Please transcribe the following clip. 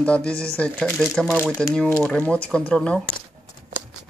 This is they come up with a new remote control now.